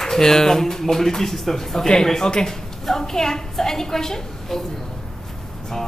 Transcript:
Yeah. From mobility systems. Okay. Anyways. Okay. So okay ah. So any question?